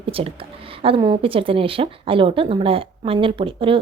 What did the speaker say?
മൂപ്പിച്ചെടുക്കുക. അത് മൂപ്പിച്ചെടുത്തതിന് ശേഷം അതിലോട്ട് നമ്മുടെ മഞ്ഞൾപ്പൊടി ഒരു